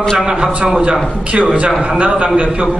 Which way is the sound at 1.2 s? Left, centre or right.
Right.